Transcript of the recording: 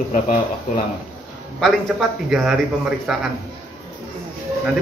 Berapa waktu lama? Paling cepat 3 hari pemeriksaan. Nanti.